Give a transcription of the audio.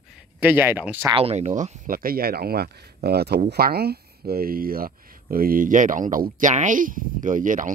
Cái giai đoạn sau này nữa là cái giai đoạn mà thụ phấn, rồi giai đoạn đậu trái, rồi giai đoạn.